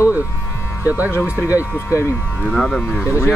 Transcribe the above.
Ловят. Тебя также выстригаете кусками. Не надо мне.